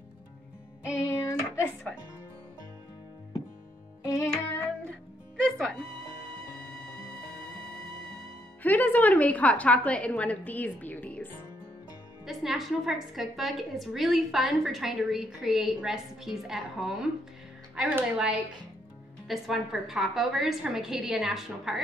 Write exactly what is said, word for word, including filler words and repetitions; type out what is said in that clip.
And this one. And this one. Who doesn't want to make hot chocolate in one of these beauties? This National Parks Cookbook is really fun for trying to recreate recipes at home. I really like this one for popovers from Acadia National Park.